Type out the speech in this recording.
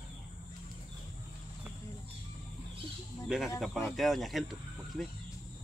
Véngase para acá, doña Gento. Aquí ve.